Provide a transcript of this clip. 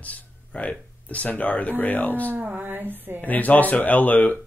right? The Sendar are the Grey Elves. Oh, I see. And he's also